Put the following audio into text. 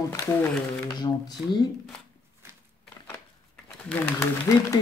Trop gentil. Donc je